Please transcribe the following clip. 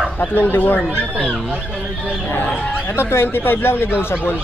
Tatlong deworm. Ito 25 lang, negotiable.